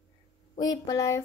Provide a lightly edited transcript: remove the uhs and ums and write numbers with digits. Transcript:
We play.